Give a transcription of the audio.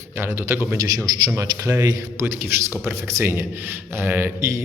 Ale do tego będzie się już trzymać klej, płytki, wszystko perfekcyjnie. I